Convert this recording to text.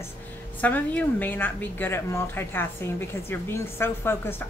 Some of you may not be good at multitasking because you're being so focused